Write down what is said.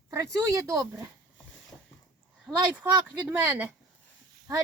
Працює добре. Лайфхак від мене.